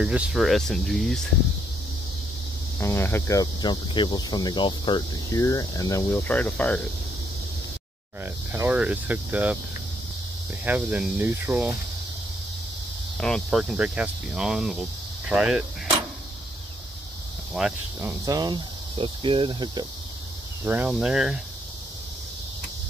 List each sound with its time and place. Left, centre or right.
0.0 s speech: centre
2.8 s speech: centre
8.5 s speech: centre
10.6 s speech: centre
13.2 s speech: centre
17.6 s speech: centre
18.2 s speech: centre
20.6 s speech: centre